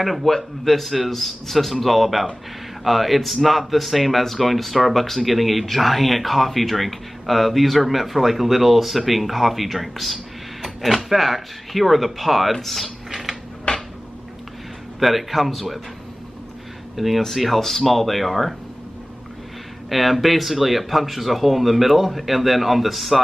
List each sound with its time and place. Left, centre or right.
0.0 s speech: centre
13.1 s a sound: centre
13.7 s a sound: left
15.0 s speech: centre
16.9 s speech: centre
19.9 s speech: centre